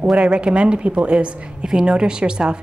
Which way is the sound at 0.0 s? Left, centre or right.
Centre.